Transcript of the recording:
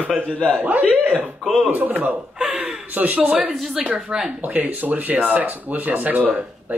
Imagine that. What? Yeah, of course. What are you talking about? So, but what if it's just like her friend? Okay, so what if she has sex? What if she has sex with her?